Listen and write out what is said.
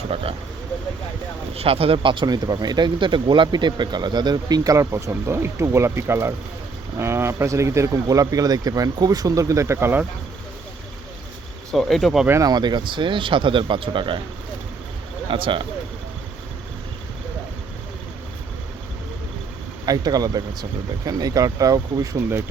টাকা, 7500 নিতে পারবেন। এটা কিন্তু একটা গোলাপি টাইপের কালার, যাদের পিঙ্ক কালার পছন্দ, একটু গোলাপি কালার, আপনারা চাইলে কিন্তু এরকম গোলাপি কালার দেখতে পারেন, খুবই সুন্দর কিন্তু একটা কালার। সো এটাও পাবেন আমাদের কাছে 7500 টাকায়। আচ্ছা, আরেকটা কালার দেখাচ্ছে আপনারা দেখেন, এই কালারটাও খুবই সুন্দর একটা।